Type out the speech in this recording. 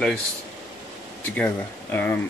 Close together.